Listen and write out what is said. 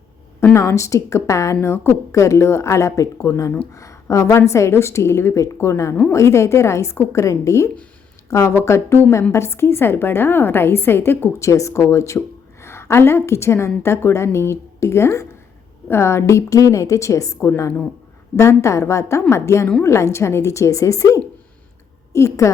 Non stick pan, కుక్కర్లు అలా పెట్టుకున్నాను. వన్ సైడ్ స్టీల్వి పెట్టుకున్నాను. ఇదైతే రైస్ కుక్కర్ అండి. ఒక 2 మెంబర్స్కి సరిపడా రైస్ అయితే కుక్ చేసుకోవచ్చు. అలా కిచెన్ అంతా కూడా నీట్గా డీప్ క్లీన్ అయితే చేసుకున్నాను. దాని తర్వాత మధ్యాహ్నం లంచ్ అనేది చేసేసి ఇక.